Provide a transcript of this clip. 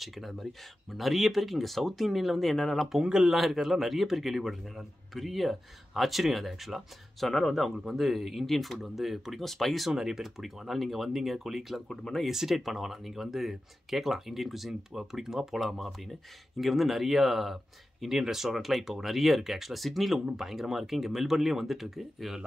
Chicken, அது மாதிரி நிறைய பேருக்கு இங்கே சவுத் இந்தியனில் வந்து என்னென்னலாம் பொங்கல்லாம் இருக்கிறதுலாம் நிறைய பேர் கேள்விப்பட்டிருக்கேன். நான் பெரிய ஆச்சரியம் அது ஆக்சுவலாக. ஸோ அதனால் வந்து அவங்களுக்கு வந்து இந்தியன் ஃபுட் வந்து பிடிக்கும், ஸ்பைஸும் நிறைய பேருக்கு பிடிக்கும். அதனால் நீங்கள் வந்தீங்க கொலீக்லாம் கூட்டு போனால் ஹெசிடேட் பண்ண வேணாம். நீங்கள் வந்து கேட்கலாம், இந்தியன் குசின் பிடிக்குமா போகலாமா அப்படின்னு. இங்கே வந்து நிறையா இந்தியன் ரெஸ்டாரண்ட்லாம் இப்போ நிறைய இருக்குது. ஆக்சுவலாக சிட்னியில் இன்னும் பயங்கரமாக இருக்குது. இங்கே மெல்பர்ன்லேயும் வந்துட்டு இருக்குது.